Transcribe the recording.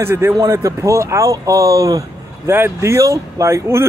That they wanted to pull out of that deal, like